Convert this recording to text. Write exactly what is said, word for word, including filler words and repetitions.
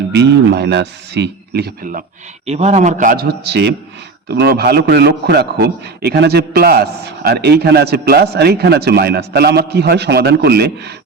B minus C লিখে ফেললাম। এবার আমার কাজ হচ্ছে, তোমরা ভালো করে লক্ষ্য রাখো, এখানে আছে প্লাস আর এইখানে আছে প্লাস আর এইখানে আছে মাইনাস। তাহলে আমার কি হয় সমাধান করলে?